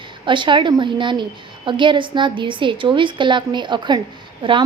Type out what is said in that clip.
અષાઢ મહિનાની અગિયારસના દિવસે 24 કલાકને અખંડ રામ.